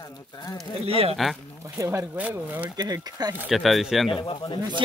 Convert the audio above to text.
Elías, ¿Ah? Va a llevar huevo, mejor que se cae. ¿Qué está diciendo?